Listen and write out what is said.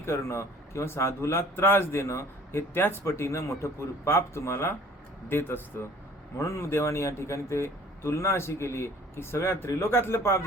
करणं किंवा साधूला त्रास देणं हे त्याच पटीनं मोठं पाप तुम्हाला देत असतं. म्हणून देवाने या ठिकाणी ते तुलना अशी केली की सगळ्या त्रिलोकातलं पाप.